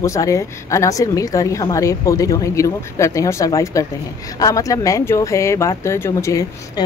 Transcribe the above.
वो सारे अनासिर मिलकर ही हमारे पौधे जो हैं ग्रो करते हैं और सर्वाइव करते हैं। मतलब मेन जो है बात जो मुझे